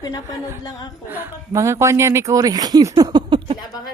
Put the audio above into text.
Pinapanood lang ako. Mga kuan niya ni Cory Aquino.